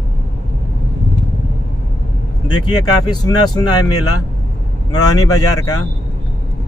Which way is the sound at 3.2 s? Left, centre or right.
Centre.